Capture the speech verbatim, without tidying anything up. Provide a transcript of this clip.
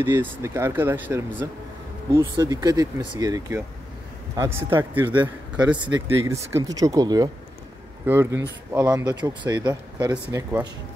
Belediyesi'ndeki arkadaşlarımızın bu hususa dikkat etmesi gerekiyor. Aksi takdirde kara sinekle ilgili sıkıntı çok oluyor. Gördüğünüz alanda çok sayıda kara sinek var.